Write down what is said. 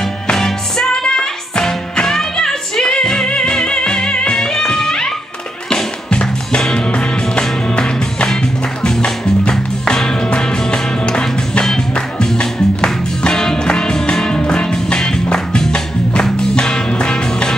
So nice, I got you. Yeah.